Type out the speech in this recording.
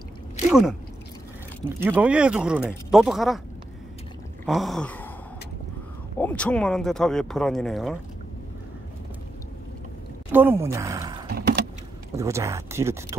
이거는 이거 너 얘도 그러네. 너도 가라. 아휴, 엄청 많은데 다 외포란이네요. 너는 뭐냐? 어디 보자. 뒤로.